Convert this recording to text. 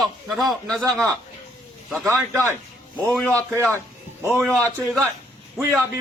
2025 စကိုင်းတိုင်းမုံရွာခရိုင်မုံရွာအခြေစိုက် VIP။